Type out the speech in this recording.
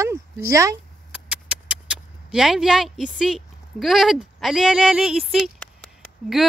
Viens. Viens, viens, ici. Good. Allez, allez, allez, ici. Good.